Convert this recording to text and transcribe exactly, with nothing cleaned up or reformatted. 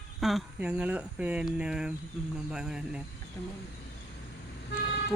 ആ. ഞങ്ങൾ പിന്നെ പിന്നെ.